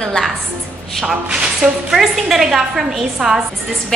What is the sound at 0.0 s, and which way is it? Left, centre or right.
Speech, centre.